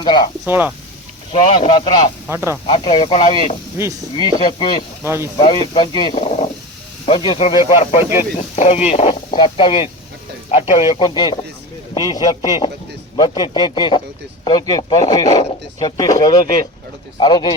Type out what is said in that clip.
15. 16. 16, 17. 18. 18, 19. 20. 20, 21. 22. 22, 25, 25 रुपये एक वार, 25, 26, 27, 28, 29, 30, 31, 32, 33, 34, 35, 36, 37, 38.